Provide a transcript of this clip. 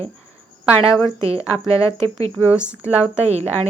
पाण्यावरती आपल्याला ते पीठ व्यवस्थित लावता येईल आणि.